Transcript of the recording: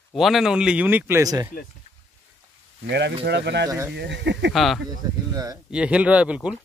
One and only unique place है। मेरा भी थोड़ा बना दीजिए। हाँ, ये हिल रहा है। ये हिल रहा है बिल्कुल।